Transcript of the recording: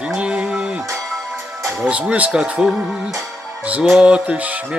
Dni rozbłyska twój złoty śmiech.